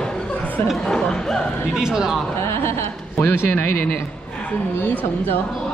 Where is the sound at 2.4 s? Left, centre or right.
Left.